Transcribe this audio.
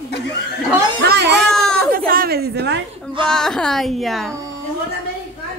Vaya, eso sabe, dice, vaya. Vaya.